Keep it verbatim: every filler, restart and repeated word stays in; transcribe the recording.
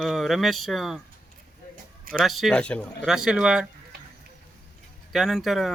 रमेश अ, राशील राशीलवार, त्यानंतर.